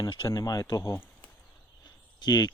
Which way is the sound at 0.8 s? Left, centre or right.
Left.